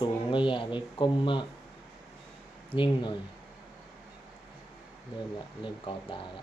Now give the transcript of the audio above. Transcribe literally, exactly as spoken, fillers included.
สูงก็อย่าไปก้มมาก นิ่งหน่อย เริ่มละ เริ่มกอตาละ